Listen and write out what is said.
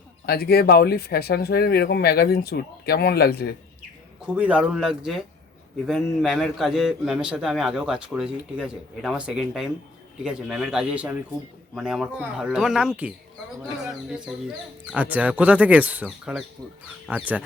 আজকে বাউলি ফ্যাশন শোয়ের এরকম ম্যাগাজিন শ্যুট কেমন লাগছে? খুবই দারুণ লাগছে। ইভেন ম্যামের কাজে, ম্যামের সাথে আমি আগেও কাজ করেছি, ঠিক আছে, এটা আমার সেকেন্ড টাইম, ঠিক আছে। ম্যামের কাজে এসে আমি খুব, মানে আমার খুব ভালো লাগছে। তোমার নাম কি? আচ্ছা, কোথা থেকে এসছো? খড়গপুর। আচ্ছা।